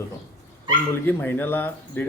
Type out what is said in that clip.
होतो. पण मुलगी महिन्याला 1.5.